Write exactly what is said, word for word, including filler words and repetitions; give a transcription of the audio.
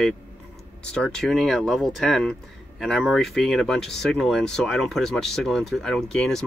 Start tuning at level ten, and I'm already feeding it a bunch of signal in, so I don't put as much signal in through, I don't gain as